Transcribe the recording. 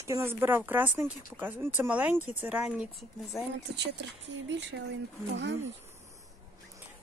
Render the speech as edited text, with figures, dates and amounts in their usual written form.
Я назбирав красненьких, показую. Ну, це маленькі, це ранні, ці низенькі. Тут ще трошки більше, але він поганий.